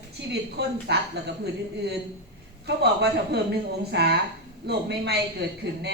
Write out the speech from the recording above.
ชีวิตคนสัตว์แล้วก็พืชอื่นๆ เขาบอกว่าถ้าเพิ่ม1 องศาโรคใหม่ๆเกิดขึ้นแน่